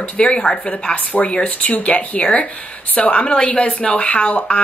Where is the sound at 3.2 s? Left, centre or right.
Left.